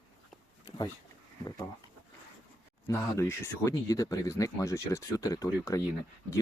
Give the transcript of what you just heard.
Ай, випала. Нагадую, що сьогодні їде перевізник майже через всю територію країни.